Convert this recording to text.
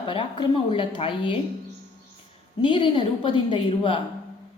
ಪರಾಕ್ರಮವುಳ್ಳ ತಾಯಿಯೇ, ನೀರಿನ ರೂಪದಿಂದ ಇರುವ.